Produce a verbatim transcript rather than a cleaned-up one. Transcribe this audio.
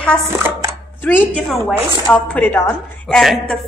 Has three different ways of put it on, Okay. and the